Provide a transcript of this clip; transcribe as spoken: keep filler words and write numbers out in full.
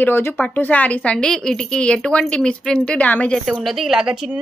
ఈరోజు పట్టు శారీస్ అండి. వీటికి ఎటువంటి మిస్ప్రింట్, డ్యామేజ్ అయితే ఉండదు. ఇలాగ చిన్న.